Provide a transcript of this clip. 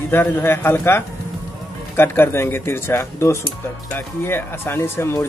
इधर जो है हल्का कट कर देंगे तिरछा 2 सूत तक, ताकि ये आसानी से मुड़।